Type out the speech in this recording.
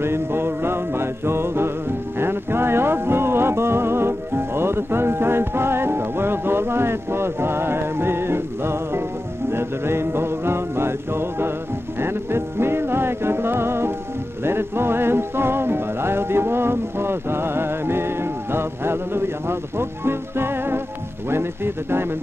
Rainbow round my shoulder and a sky of blue above. Oh, the sun shines bright, the world's all right, 'cause I'm in love. There's a rainbow round my shoulder and it fits me like a glove. Let it blow and storm, but I'll be warm, 'cause I'm in love. Hallelujah, how the folks will stare when they see the diamond.